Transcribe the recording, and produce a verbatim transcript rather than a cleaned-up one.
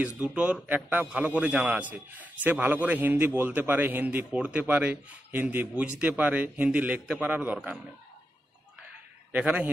দুটোর একটা ভালো করে জানা আছে, সে ভালো করে হিন্দি বলতে পারে, হিন্দি পড়তে পারে, হিন্দি বুঝতে পারে, হিন্দি লিখতে পারার দরকার নেই এখানে।